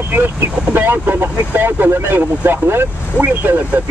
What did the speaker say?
שיש תיקון באוטו, נכניס את האוטו למאיר מוסך ריק, הוא ישלם את.